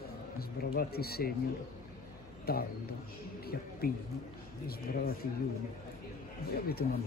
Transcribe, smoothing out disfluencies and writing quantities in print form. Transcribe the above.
Sbravati Senior, Taldo, Chiappino, Sbravati Junior. Voi avete una